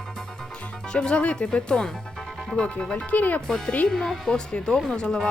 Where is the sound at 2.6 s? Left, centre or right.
Centre.